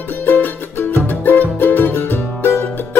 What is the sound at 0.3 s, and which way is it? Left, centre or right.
Music, left.